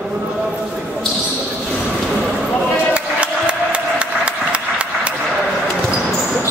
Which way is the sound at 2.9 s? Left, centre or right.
Centre.